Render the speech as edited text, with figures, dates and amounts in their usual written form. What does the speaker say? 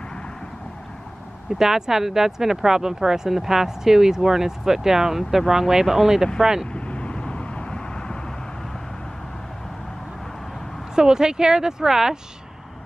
That's been a problem for us in the past too. He's worn his foot down the wrong way, but only the front. So we'll take care of the thrush.